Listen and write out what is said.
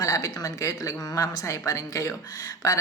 Malapit naman kayo, talagang mamamasahe pa rin kayo para